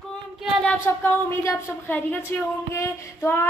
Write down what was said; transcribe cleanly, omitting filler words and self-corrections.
क्या हाल है आप सबका? उम्मीद है आप सब खैरियत से होंगे। तो।